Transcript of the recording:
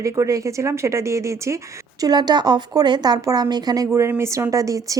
Ready করে রেখেছিলাম সেটা দিয়ে দিচ্ছি। চুলাটা অফ করে তারপর আমি এখানে গুড়ের মিশ্রণটা দিচ্ছি।